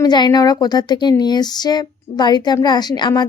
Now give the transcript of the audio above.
আমি জানি না ওরা কোথা থেকে নিয়ে এসছে, বাড়িতে আমরা আসিনি। আমার।